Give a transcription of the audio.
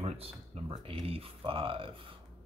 Number 85.